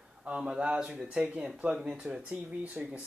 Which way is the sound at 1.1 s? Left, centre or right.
Right.